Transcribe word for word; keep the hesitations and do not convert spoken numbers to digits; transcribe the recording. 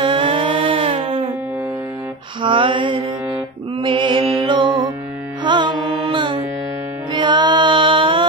हर मेलो हम प्यार।